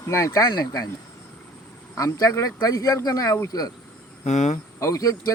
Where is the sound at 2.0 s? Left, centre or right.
Left.